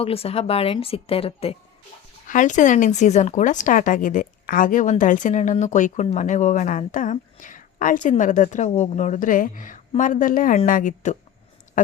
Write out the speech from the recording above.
ಯಾವಾಗಲೂ ಸಹ ಬಾಳೆಹಣ್ಣು ಸಿಗ್ತಾ ಇರುತ್ತೆ. ಹಲಸಿನ ಹಣ್ಣಿನ ಸೀಸನ್ ಕೂಡ ಸ್ಟಾರ್ಟ್ ಆಗಿದೆ. ಹಾಗೆ ಒಂದು ಹಲಸಿನ ಹಣ್ಣನ್ನು ಕೊಯ್ಕೊಂಡು ಮನೆಗೆ ಹೋಗೋಣ ಅಂತ ಹಲಸಿನ ಮರದ ಹತ್ರ ಹೋಗಿ ನೋಡಿದ್ರೆ ಮರದಲ್ಲೇ ಹಣ್ಣಾಗಿತ್ತು.